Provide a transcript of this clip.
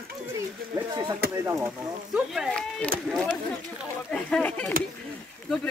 Lepšie sa to nedalo, no. Super! Dobre.